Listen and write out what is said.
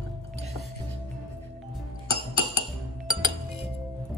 (no speech)